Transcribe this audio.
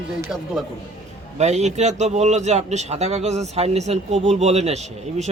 যে এই কাজগুলো করবে। ভাই, ইকরা তো বললো যে আপনি সাদা কাগজে সাইন নিয়েছেন, কবুল বলেন এসে, এই বিষয়ে।